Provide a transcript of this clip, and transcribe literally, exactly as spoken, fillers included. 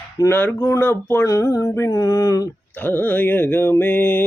நற்குண பண்பின் தாயகமே.